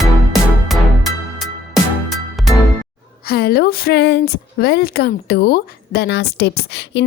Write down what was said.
Hello friends, welcome to Dhana's tips.